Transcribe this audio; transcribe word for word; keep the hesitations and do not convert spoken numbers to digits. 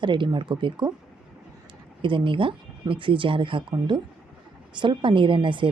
Ready ಮಾಡ್ಕೋಬೇಕು. ಇದನ್ನೀಗ mixie ಜಾರಿಗೆ ಹಾಕ್ಕೊಂಡು ಸ್ವಲ್ಪ ನೀರನ್ನು ಸೇರಿಸಿ.